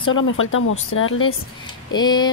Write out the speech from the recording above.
Solo me falta mostrarles.